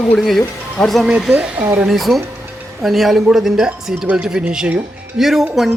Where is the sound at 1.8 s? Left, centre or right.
Centre.